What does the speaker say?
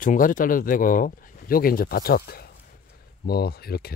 중간에 잘라도 되고, 여기 이제 바짝 뭐 이렇게.